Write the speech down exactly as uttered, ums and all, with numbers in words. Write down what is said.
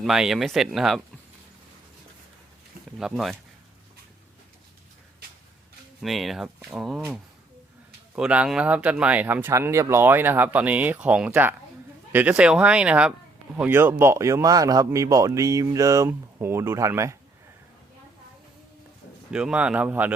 ใหม่ยังไม่เสร็จนะครับ รับหน่อย นี่นะครับอ๋อ โกดังนะครับ จัดใหม่ทำชั้นเรียบร้อยนะครับ ตอนนี้ของจะ เดี๋ยวจะเซลล์ให้นะครับของเยอะเบาะเยอะมากนะครับ มีเบาะดีเดิมโหดูทันไหม เยอะมากนะครับพาเดิน